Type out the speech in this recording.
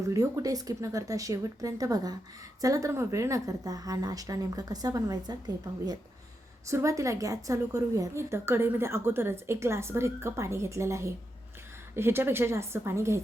Video कुठे skip न करता शेवटपर्यंत बघा. चला तर मग वेळ न करता हा नाश्ता नेमका कसा बनवायचा ते पाहूयात. सुरुवातीला गॅस चालू करूयात. इथं कढईमध्ये अगोदरच एक ग्लासभर इतकं पाणी घेतलेलं आहे. ह्याच्यापेक्षा जास्त पाणी घ्यायचं.